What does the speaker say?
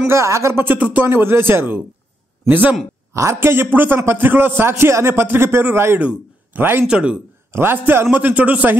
గా ఆగర్భ శత్రుత్వాన్ని వదిలేశారు. నిజం, ఆర్కే ఎప్పుడూ తన పత్రికలో సాక్షి అనే పత్రిక పేరు రాయడు, రాయించడు, రాస్తే అనుమతించడు,